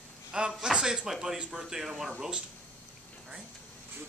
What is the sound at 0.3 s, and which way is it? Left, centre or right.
A man's voice, centre.